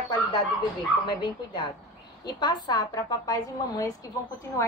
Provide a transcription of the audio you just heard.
A qualidade do bebê, como é bem cuidado. E passar para papais e mamães que vão continuar.